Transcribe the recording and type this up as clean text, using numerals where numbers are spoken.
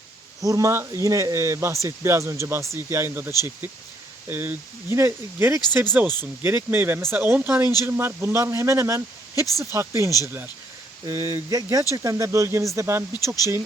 Hurma yine biraz önce bahsettik, yayında da çektik. Yine gerek sebze olsun, gerek meyve. Mesela 10 tane incirim var. Bunların hemen hemen hepsi farklı incirler. Gerçekten de bölgemizde ben birçok şeyin